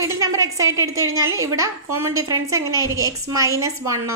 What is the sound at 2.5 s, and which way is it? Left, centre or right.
A woman's voice, centre.